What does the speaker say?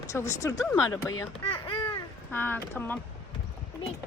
Çalıştırdın mı arabayı? Ha, tamam.